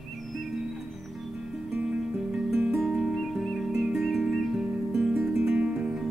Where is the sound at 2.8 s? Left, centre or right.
Centre.